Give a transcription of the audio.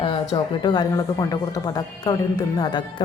ചോക്ലേറ്റോ കാര്യങ്ങളൊക്കെ കൊണ്ടു കൊടുത്തപ്പോൾ അതൊക്കെ അവിടെ നിന്ന് തിന്ന് അതൊക്കെ.